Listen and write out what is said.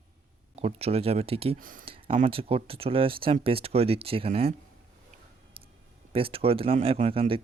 Code চলে যাবে ঠিকই। আমার যে কোডটা চলে আসছে আমি পেস্ট করে দিচ্ছি, এখানে পেস্ট করে দিলাম। এখন এখানে।